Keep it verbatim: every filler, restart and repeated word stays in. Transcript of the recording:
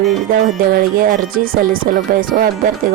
ವಿವಿಧ ಹುದ್ದೆಗಳಿಗೆ ಅರ್ಜಿ ಸಲ್ಲಿಸಲು ಬಯಸುವ ಅಭ್ಯರ್ಥಿಗಳು.